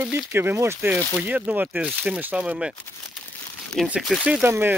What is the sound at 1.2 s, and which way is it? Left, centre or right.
Speech, centre.